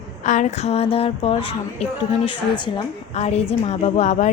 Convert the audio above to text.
আর খাওয়া দাওয়ার পর একটুখানি শুয়েছিলাম। আর এই যে মা বাবু আবার।